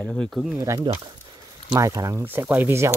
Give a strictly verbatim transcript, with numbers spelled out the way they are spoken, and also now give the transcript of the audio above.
Nó hơi cứng như đánh được. Mai khả năng sẽ quay video.